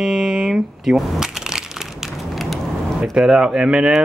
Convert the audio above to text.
Do you want? Check that out, M&M.